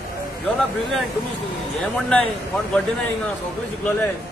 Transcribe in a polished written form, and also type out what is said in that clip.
You are brilliant. तुमी हे म्हणनाय कोण गड्डे नाय हिंगा, सगळे शिकलोले.